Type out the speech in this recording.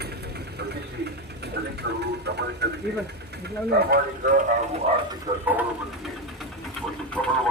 ರಚಿಸಿ ದಲಿತರು ದಮನಿತರಿಗೆ ಸಾಮಾಜಿಕ ಹಾಗೂ ಆರ್ಥಿಕ ಸ್ವಾವಲಂಬನೆಗೆ ಒಂದು ಪ್ರಬಲವಾದ.